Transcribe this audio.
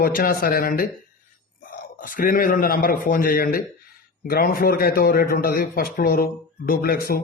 వచ్చినా సరేనండి, స్క్రీన్ మీద ఉండే నెంబర్కి ఫోన్ చేయండి. గ్రౌండ్ ఫ్లోర్కి అయితే రేటు ఉంటుంది, first floor, duplex.